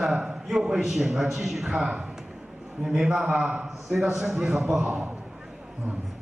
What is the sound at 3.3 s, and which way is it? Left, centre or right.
Speech, right.